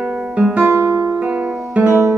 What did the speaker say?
(no speech)